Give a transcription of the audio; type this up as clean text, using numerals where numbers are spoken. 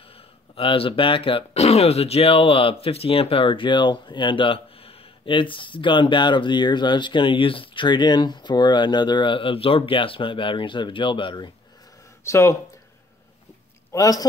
as a backup. It was a gel, 50 amp hour gel, and it's gone bad over the years. I'm just going to use it to trade in for another absorbed gas mat battery instead of a gel battery. So last